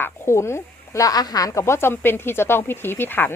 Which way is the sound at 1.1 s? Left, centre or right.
Left.